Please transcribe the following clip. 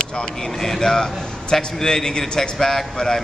Talking and text him today, didn't get a text back, but I